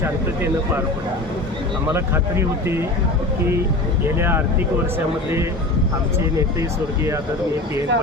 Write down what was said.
शांततेनं पार पडली. आम्हाला खात्री होती की गेल्या आर्थिक वर्षामध्ये आमचे नेते स्वर्गीय आदरणीय PN.